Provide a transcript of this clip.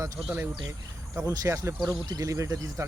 ছতলায় উঠে, তখন সে আসলে পরবর্তী ডেলিভারিটা দিতে তার।